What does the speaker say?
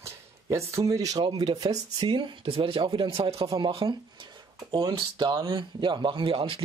Jetzt tun wir die Schrauben wieder festziehen. Das werde ich auch wieder im Zeitraffer machen. Und dann, ja, machen wir anschließend